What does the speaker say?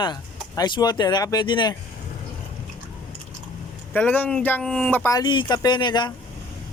Ice water, e ka pwede ne. Talagang dyang mapali, kape ne ka.